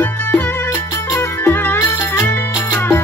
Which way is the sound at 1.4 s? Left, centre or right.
Left.